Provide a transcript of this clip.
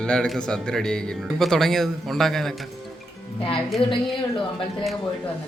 എല്ലായിടത്തും സദ്യ റെഡിയാക്കിയിട്ടുണ്ട്. ഇപ്പൊ തുടങ്ങിയത് ഉണ്ടാക്കാനൊക്കെ? രാവിലെ തുടങ്ങിയേ ഉള്ളൂ, അമ്പലത്തിലൊക്കെ പോയിട്ട് വന്നിട്ട്.